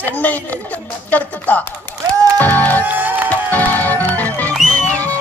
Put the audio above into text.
சென்னையில் இருக்க மக்களுக்கு தான்.